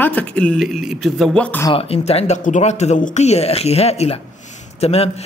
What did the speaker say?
اللي بتتذوقها، انت عندك قدرات تذوقية يا أخي هائلة، تمام.